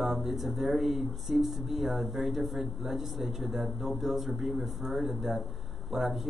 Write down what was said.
It's a very, seems to be a very different legislature, that no bills are being referred, and that what I'm hearing.